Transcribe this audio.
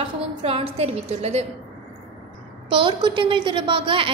France தெரிவித்துள்ளது. போர்க்குற்றங்கள் தொடர்பாக